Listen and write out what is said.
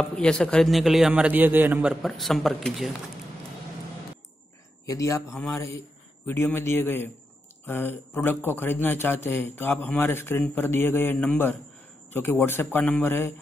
आप ऐसे खरीदने के लिए हमारे दिए गए नंबर पर संपर्क कीजिए। यदि आप हमारे वीडियो में दिए गए प्रोडक्ट को खरीदना चाहते हैं तो आप हमारे स्क्रीन पर दिए गए नंबर, जो कि व्हाट्सएप का नंबर है।